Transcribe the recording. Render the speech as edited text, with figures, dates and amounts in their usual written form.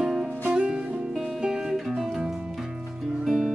(no speech)